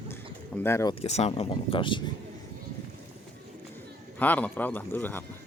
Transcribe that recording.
Дерево таке саме, мовно кажучи. Гарно, правда? Дуже гарно.